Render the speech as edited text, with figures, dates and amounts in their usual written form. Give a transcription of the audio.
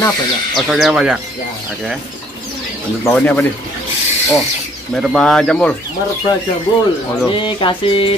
Banyak. Oh, stoknya banyak. Ya. Oke. Lanjut bawah ini apa nih? Oh, merba jambul. Merba jambul. Oh, ini kasih.